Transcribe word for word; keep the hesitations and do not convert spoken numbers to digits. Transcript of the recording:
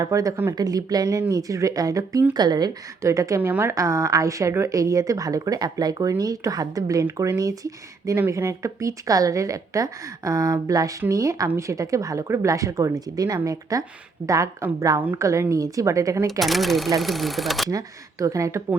তারপরে দেখো আমি একটা লিপ লাইনার নিয়েছি, এটা পিঙ্ক কালারের। তো এটাকে আমি আমার আই শ্যাডোর এরিয়াতে ভালো করে অ্যাপ্লাই করে নিয়ে একটু হাত দিয়ে ব্লেন্ড করে নিয়েছি। দেন আমি এখানে একটা পিচ কালারের একটা ব্লাশ নিয়ে আমি সেটাকে ভালো করে ব্লাশার করে নিয়েছি। দেন আমি একটা dark brown colour নিয়েছি, বাট এটা এখানে কেন রেড লাগছে বুঝতে পারছি না। তো এখানে একটা।